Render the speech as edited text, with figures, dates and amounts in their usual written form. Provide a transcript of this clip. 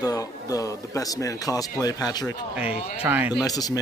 The best man in cosplay, Patrick. Hey, trying. The nicest man.